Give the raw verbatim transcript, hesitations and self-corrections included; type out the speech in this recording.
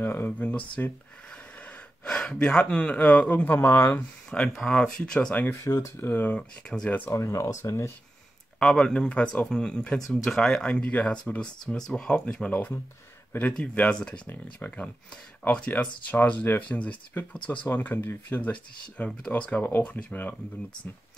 Windows zehn. Wir hatten äh, irgendwann mal ein paar Features eingeführt, äh, ich kann sie jetzt auch nicht mehr auswendig, aber jedenfalls auf dem Pentium drei ein Gigahertz würde es zumindest überhaupt nicht mehr laufen, weil der diverse Techniken nicht mehr kann. Auch die erste Charge der vierundsechzig-Bit-Prozessoren können die vierundsechzig-Bit-Ausgabe auch nicht mehr benutzen.